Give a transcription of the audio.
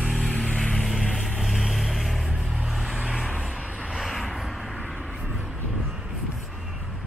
(no speech)